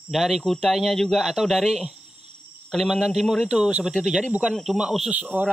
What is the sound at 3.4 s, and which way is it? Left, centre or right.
Speech, centre.